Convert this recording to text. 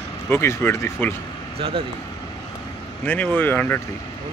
वो की स्पीड थी फुल ज़्यादा थी। नहीं, वो 100 थी।